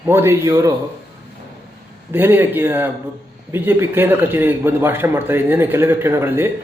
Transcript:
ಮೋದಿಜಿಯವರು ದೆಹಲಿಯ ಬಿಜೆಪಿ ಕೇಂದ್ರ ಕಚೇರಿಗೆ ಬಂದು ಭಾಷಣ ಮಾಡ್ತಾರೆ ಇನ್ನೇನು ಕೆಲವೇ ಕ್ಷಣಗಳಲ್ಲಿ.